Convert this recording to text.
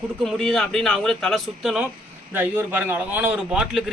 கொடுக்க முடியுது அப்படின்னு அவங்களே தலை சுற்றணும். இந்த இது ஒரு பாருங்கள், அழகான ஒரு பாட்டில்.